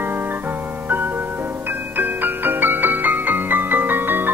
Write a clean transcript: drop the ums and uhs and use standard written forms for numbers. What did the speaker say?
(no speech)